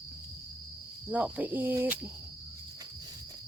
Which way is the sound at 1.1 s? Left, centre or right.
Centre.